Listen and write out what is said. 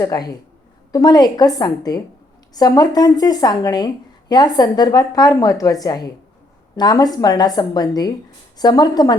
आहे. तुम्हाला एकच सांगते, समर्थांचे सांगणे या संदर्भात फार महत्त्वाचे आहे. नामस्मरणासंबंधी समर्थ.